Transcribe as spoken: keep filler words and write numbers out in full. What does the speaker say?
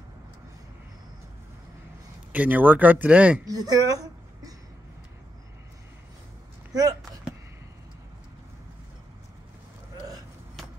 Getting your workout today. Yeah. Yeah.